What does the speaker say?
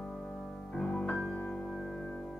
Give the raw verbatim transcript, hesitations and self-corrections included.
(no speech)